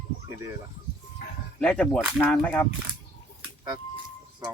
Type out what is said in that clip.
ไม่ดื้อแล้ว และจะบวชนานไหมครับ สัก